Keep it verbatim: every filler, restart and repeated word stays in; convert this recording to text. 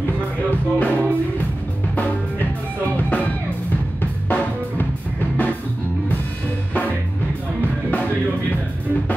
唱也要 solo 啊，要 solo。最右边的。